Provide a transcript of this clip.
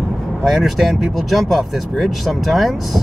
I understand people jump off this bridge sometimes.